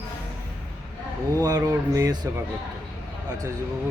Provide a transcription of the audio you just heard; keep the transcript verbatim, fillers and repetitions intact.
ও আর ওর মেয়ের সেবা করতো। আচার্যবাবু।